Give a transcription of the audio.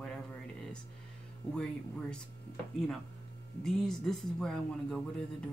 Whatever it is, where you know, this is where I want to go. What are the